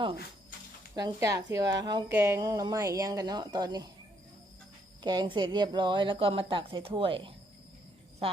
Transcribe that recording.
หลังจากที่ว่าเฮาแกงหน่อไม้ยังกันเนาะตอนนี้ แกงเสร็จเรียบร้อยแล้วก็มาตักใส่ถ้วย